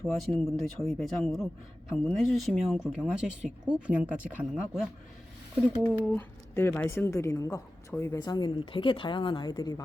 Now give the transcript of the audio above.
좋아하시는 분들 저희 매장으로 방문해 주시면 구경하실 수 있고 분양까지 가능하고요. 그리고 늘 말씀드리는 거, 저희 매장에는 되게 다양한 아이들이